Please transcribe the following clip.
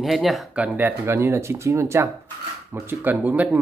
Hết nhá, cần đẹp gần như là 99%. Một chiếc cần 4m.